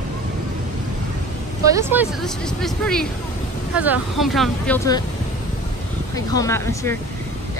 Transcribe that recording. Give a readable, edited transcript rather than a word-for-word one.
But this place is pretty, has a hometown feel to it, like home atmosphere.